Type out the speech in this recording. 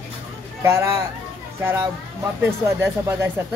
Cara, uma pessoa dessa pra gastar.